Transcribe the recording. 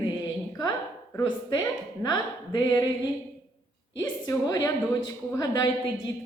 Синенька росте на дереві. Із цього рядочку вгадайте, дітки.